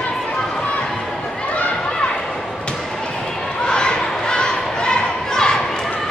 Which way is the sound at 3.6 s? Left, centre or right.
Left.